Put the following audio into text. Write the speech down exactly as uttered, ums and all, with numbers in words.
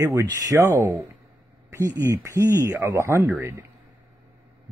It would show P E P of a hundred.